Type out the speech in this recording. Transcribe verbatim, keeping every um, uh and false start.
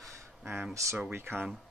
Um, so we can